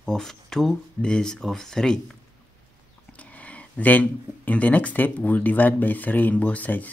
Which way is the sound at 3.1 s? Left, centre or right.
Left.